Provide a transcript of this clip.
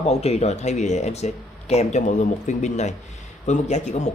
Bảo trì rồi, thay vì vậy em sẽ kèm cho mọi người một viên pin này với mức giá chỉ có.